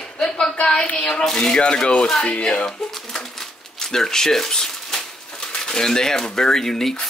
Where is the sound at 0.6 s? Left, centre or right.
Left.